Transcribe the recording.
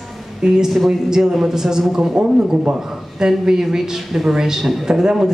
И если мы делаем это со звуком «Ом» на губах, then we reach liberation. Тогда мы